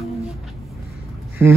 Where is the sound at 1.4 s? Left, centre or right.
Centre.